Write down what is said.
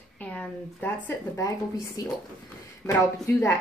And that's it, the bag will be sealed. But I'll do that.